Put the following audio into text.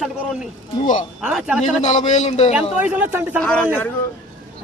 చంటి కుర్రోడిని. నువ్వా? నీకు 40 ఏళ్ళు ఉంటాయి. ఎంత వయసులో చంటి కుర్రోడిని.